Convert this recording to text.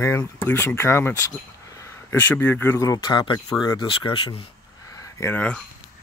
Man, leave some comments. It should be a good little topic for a discussion, you know.